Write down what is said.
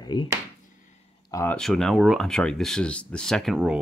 So now I'm sorry, this is the second roll.